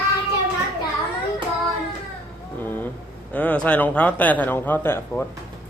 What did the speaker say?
เจ้านักจ๋ามานี่ก่อน อืมเออใส่รองเท้าแตะใส่รองเท้าแตะโฟส